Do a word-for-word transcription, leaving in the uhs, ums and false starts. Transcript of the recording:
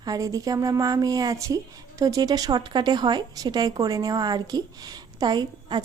আর এদিকে আমরা মা মেয়ে আছি, তো যেটা শর্টকাটে হয় সেটাই করে নেওয়া আর কি। তাই।